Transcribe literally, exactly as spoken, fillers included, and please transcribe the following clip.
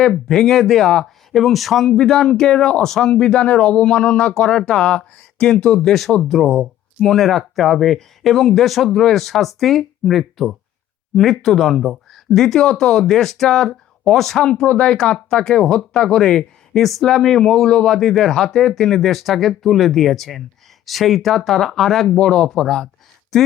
ভেঙে দেয়া এবং সংবিধানকে সংবিধানের অবমাননা করাটা কিন্তু দেশদ্রোহ, মনে রাখতে হবে। এবং দেশদ্রোহের শাস্তি মৃত্যু, মৃত্যুদণ্ড। দ্বিতীয়ত, দেশটার অসাম্প্রদায়িক আত্মাকে হত্যা করে ইসলামী মৌলবাদীদের হাতে তিনি দেশটাকে তুলে দিয়েছেন, সেইটা তার আর এক বড় অপরাধ।